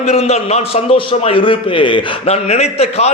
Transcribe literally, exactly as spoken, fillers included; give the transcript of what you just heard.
இருந்தால் நான் சந்தோஷமா இருப்பேன். நான் நினைத்த காரியம்.